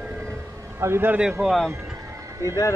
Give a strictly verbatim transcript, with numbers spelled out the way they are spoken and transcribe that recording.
अब इधर देखो आप, इधर।